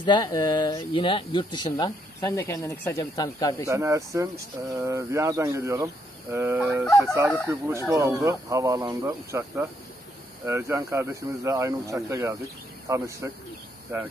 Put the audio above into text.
De yine yurt dışından. Sen de kendini kısaca bir tanıt kardeşim. Ben Ersin, Viyana'dan geliyorum. Tesadüf bir buluşma oldu havaalanında, uçakta. Can kardeşimizle aynı uçakta geldik, tanıştık. Yani.